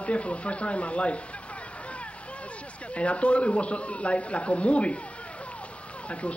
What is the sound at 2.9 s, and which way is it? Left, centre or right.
Speech, left.